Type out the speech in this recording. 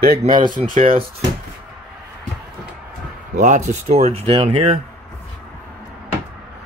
Big medicine chest. Lots of storage down here.